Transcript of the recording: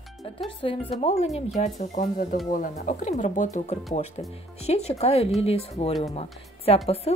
Отож, своїм замовленням я цілком задоволена, окрім роботи Укрпошти. Ще чекаю лілії з Флоріума. Ця посилка.